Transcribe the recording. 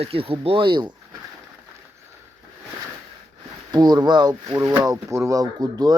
Таких обоїв. Порвав, порвав, порвав кудой.